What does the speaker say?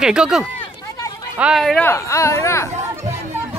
Okay, go, go. Ira, Ira.